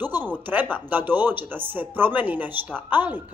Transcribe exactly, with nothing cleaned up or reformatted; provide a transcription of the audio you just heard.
Dugo mu treba da dođe, da se promeni nešto, ali